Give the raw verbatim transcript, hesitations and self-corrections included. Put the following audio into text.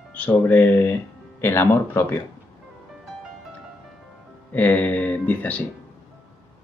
Sobre el amor propio. Eh, dice así.